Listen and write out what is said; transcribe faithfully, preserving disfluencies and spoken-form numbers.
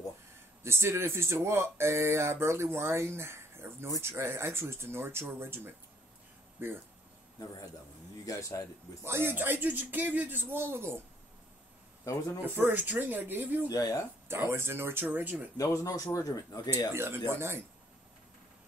The Cidre des Fils du Roy, a uh, barley wine of North. Uh, actually, it's the North Shore Regiment beer. Never had that one. You guys had it with. uh, Well, you, I just gave you this while ago. That was a North The first drink I gave you. Yeah, yeah. That was the North Shore Regiment. That was a North Shore Regiment. Okay, yeah. Eleven point nine.